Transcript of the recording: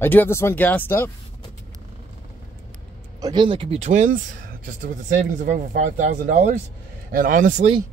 I do have this one gassed up. Again, they could be twins, just with a savings of over $5,000. And honestly,